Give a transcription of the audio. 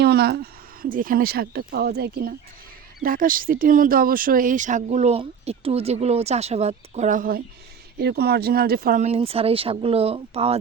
না যে এখানে শাকটা পাওয়া যায় কিনা। ঢাকা সিটির মধ্যে অবশ্য এই শাকগুলো একটু যেগুলো চাষাবাদ করা হয়, এরকম অরিজিনাল যে ফরমালিন ছাড়া এই শাকগুলো পাওয়া।